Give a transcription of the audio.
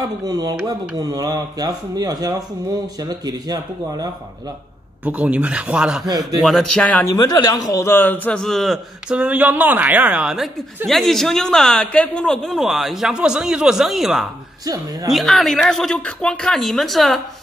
不工作，我也不工作了，给俺父母要钱，俺父母现在给的钱不够俺俩花的了。不够你们俩花的。我的天呀！你们这两口子这是要闹哪样呀？那年纪轻轻的，该工作工作，想做生意做生意吧。这没啥。你按理来说，就光看你们这。